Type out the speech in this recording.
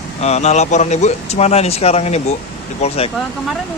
Nah, laporan Ibu gimana nih sekarang ini, Bu, di Polsek? Kemarin.